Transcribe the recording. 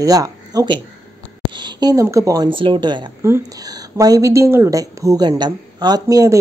Okay, ഇനി നമുക്ക് പോയിന്റ്സിലോട്ട് വരാം. വൈവിധ്യങ്ങളുടെ ഭൂഖണ്ഡം, ആത്മീയത.